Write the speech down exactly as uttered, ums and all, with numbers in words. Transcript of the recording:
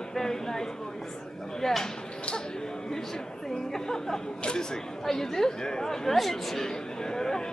Very nice voice. Yeah. You should sing. I do sing. Oh, you do? Yeah, Oh, great.